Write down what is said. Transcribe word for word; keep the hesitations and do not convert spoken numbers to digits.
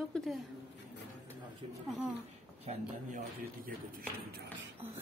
بوده؟ آها. کندن یه آجر دیگه گذاشتن جاش.